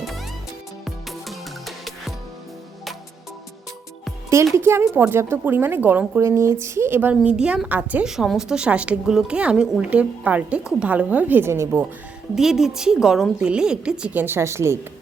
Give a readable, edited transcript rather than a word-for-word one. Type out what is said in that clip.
তেলটিকে আমি পর্যাপ্ত পরিমাণে গরম করে নিয়েছি। এবার মিডিয়াম আঁচে সমস্ত শাসলিকগুলোকে আমি উল্টে পাল্টে খুব ভালোভাবে ভেজে নেব। দিয়ে দিচ্ছি গরম তেলে একটি চিকেন শাসলিক।